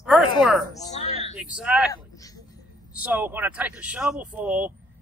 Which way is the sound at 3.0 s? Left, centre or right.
Centre.